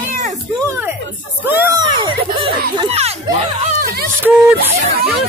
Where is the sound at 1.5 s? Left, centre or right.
Centre.